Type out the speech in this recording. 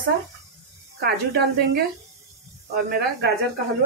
सा काजू डाल देंगे और मेरा गाजर का हलवा।